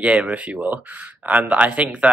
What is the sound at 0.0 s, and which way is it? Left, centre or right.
Speech, centre.